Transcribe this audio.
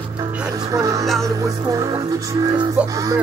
I just want a Lollywood for the truth. Fuck America.